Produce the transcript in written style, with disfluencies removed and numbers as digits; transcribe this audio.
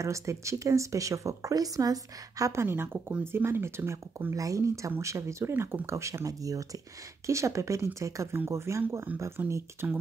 Roasted chicken special for Christmas. Hapa nina kuku mzima, nimetumia kuku mlaini, nitamuosha vizuri na kumkausha maji yote. Kisha pembeni nitaweka viungo vyangu ambavyo ni kitunguu.